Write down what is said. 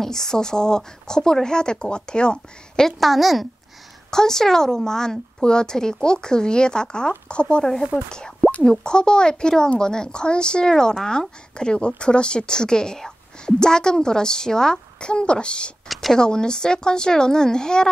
있어서 커버를 해야 될 것 같아요. 일단은 컨실러로만 보여드리고 그 위에다가 커버를 해볼게요. 이 커버에 필요한 거는 컨실러랑 그리고 브러쉬 두 개예요. 작은 브러쉬와 큰 브러쉬. 제가 오늘 쓸 컨실러는 헤라.